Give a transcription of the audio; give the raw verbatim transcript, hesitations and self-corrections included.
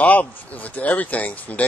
Involved with everything from day.